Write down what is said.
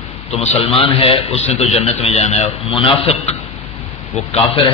तो मुसलमान है, उसने तो जन्नत में जाना है, मुनाफिक वो काफिर।